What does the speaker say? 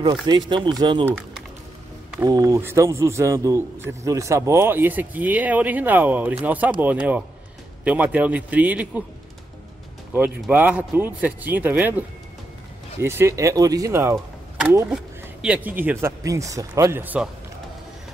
Pra vocês, estamos usando o detector de Sabó e esse aqui é original, ó, original Sabó, né, ó. Tem o material nitrílico, código de barra, tudo certinho, tá vendo? Esse é original. Cubo. E aqui, guerreiros, a pinça, olha só.